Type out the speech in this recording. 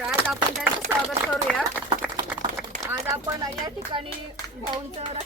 आज आपण त्यांचं स्वागत करूया. आज आपण या ठिकाणी भाऊंचं.